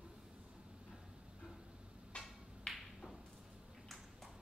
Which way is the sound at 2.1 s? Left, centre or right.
Left.